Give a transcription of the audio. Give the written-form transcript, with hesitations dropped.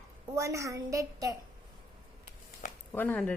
110. 100.